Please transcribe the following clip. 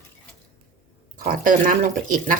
ขอเติมน้ำลงไปอีกนะ